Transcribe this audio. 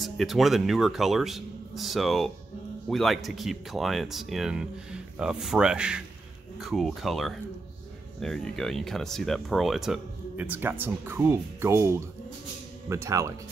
It's one of the newer colors, so we like to keep clients in a fresh, cool color. There you go. You can kind of see that pearl. It's got some cool gold metallic.